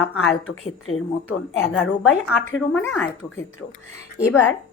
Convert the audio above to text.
আয়তক্ষেত্রের মতন। 11 বাই 18 মানে আয়তক্ষেত্র। এবার